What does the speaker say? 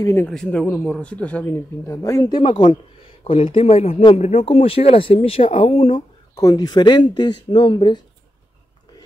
Vienen creciendo algunos morroncitos, ya vienen pintando. Hay un tema con el tema de los nombres, ¿no? Cómo llega la semilla a uno con diferentes nombres.